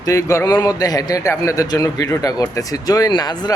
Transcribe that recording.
তো এই গরমের মধ্যে হেঁটে হেঁটে আপনাদের জন্য ভিডিওটা করতেছি। জয় নাজরা।